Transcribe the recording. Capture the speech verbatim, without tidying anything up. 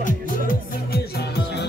Өзіңе.